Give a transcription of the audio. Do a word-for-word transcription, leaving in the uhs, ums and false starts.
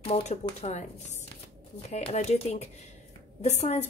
multiple times. Okay, and I do think the signs